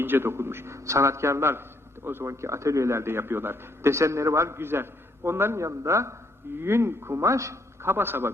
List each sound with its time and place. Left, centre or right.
0.0 s a man's voice: right